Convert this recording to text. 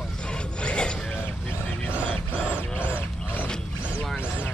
Yeah, he's maxed out. The line is not.